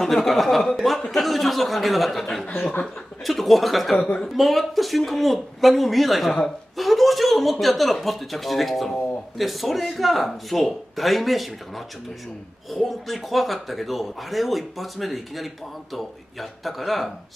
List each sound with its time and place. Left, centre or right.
0.0 s speech: centre
2.5 s speech: left
3.3 s speech: centre